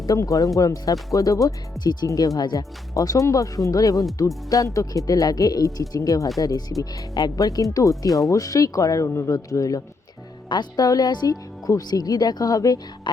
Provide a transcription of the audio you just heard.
একদম গরম গরম সার্ভ করে দেবো চিচিঙ্গে ভাজা। অসম্ভব সুন্দর এবং দুর্দান্ত খেতে লাগে এই চিচিঙ্গে ভাজা রেসিপি। একবার কিন্তু অতি অবশ্যই করার অনুরোধ রইল। আজ তাহলে আসি, খুব শীঘ্রই দেখা হবে।